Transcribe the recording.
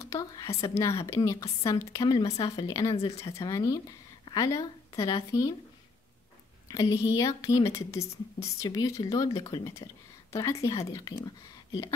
حسبناها بإني قسمت كم المسافة اللي أنا نزلتها 80 على 30 اللي هي قيمة ال distributed load لكل متر، طلعت لي هذه القيمة. الآن.